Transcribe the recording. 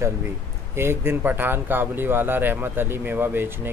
भी। एक दिन पठान काबुली वाला रहमत अली मेवा बेचने।